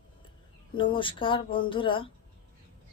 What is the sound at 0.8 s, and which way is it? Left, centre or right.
A woman's voice, centre.